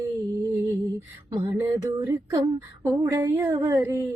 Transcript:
மனதுருக்கம் உடையவரே.